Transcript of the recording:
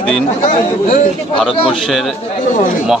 দিন ভারতবর্ষের।